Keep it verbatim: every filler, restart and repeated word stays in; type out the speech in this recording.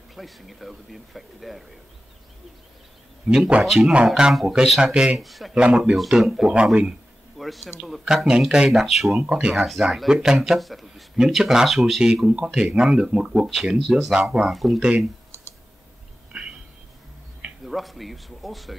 Những quả chín màu cam của cây sake là một biểu tượng của hòa bình. Các nhánh cây đặt xuống có thể giải quyết tranh chấp. Những chiếc lá sushi cũng có thể ngăn được một cuộc chiến giữa giáo và cung tên.